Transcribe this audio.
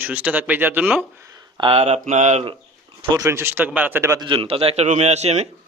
সুইচটা থাকবে এটার জন্য, আর আপনার 4 পয়েন্ট সুইচ থাকবে 12 চারটে বাতির জন্য। তাদের একটা রুমে আসি আমি।